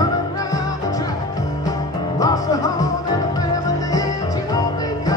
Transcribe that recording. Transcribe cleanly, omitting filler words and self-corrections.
Round the track, lost her home and her family, and she won't be.